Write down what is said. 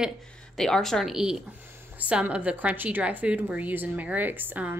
They are starting to eat some of the crunchy dry food. We're using Merrick's.